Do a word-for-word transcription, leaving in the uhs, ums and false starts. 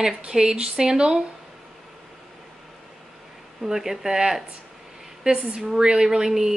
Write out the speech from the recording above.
Kind of cage sandal. Look at that. This is really, really neat.